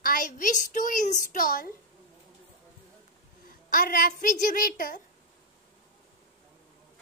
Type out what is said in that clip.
I wish to install a refrigerator.